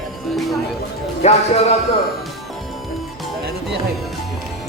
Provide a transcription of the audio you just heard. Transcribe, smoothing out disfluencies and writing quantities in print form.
या शहराचं.